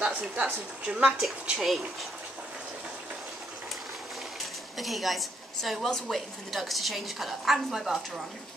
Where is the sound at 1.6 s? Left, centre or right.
Centre.